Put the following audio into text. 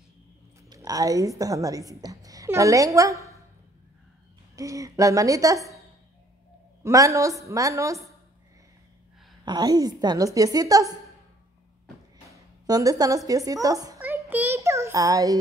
Ahí está la naricita. No. La lengua. Las manitas. Manos, manos. Ahí están los piecitos. ¿Dónde están los piecitos? Oh, Ahí.